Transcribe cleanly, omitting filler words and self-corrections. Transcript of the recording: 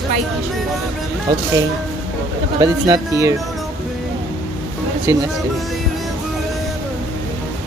Spiky shoes. Okay. But it's not here. It's in SK.